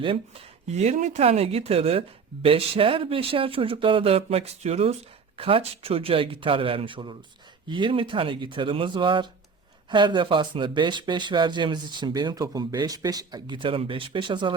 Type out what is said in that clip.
20 tane gitarı beşer beşer çocuklara dağıtmak istiyoruz. Kaç çocuğa gitar vermiş oluruz? 20 tane gitarımız var. Her defasında 5-5 vereceğimiz için benim topum 5-5, gitarım 5-5 azalacak.